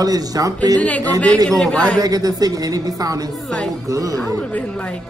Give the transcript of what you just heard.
It's jumping, and then they go right back at the singing, and it be sounding so good. I would have been like,